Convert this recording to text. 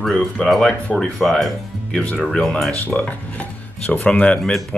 Roof, but I like 45, gives it a real nice look. So from that midpoint.